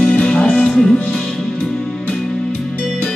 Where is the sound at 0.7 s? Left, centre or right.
Centre.